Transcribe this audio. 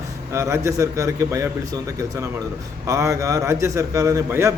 ರಾಜ್ಯ ಸರ್ಕಾರಕ್ಕೆ ಭಯ ಬೀಳಿಸುವಂಥ ಕೆಲಸನ ಮಾಡಿದ್ರು. ಆಗ ರಾಜ್ಯ ಸರ್ಕಾರನೇ ಭಯ.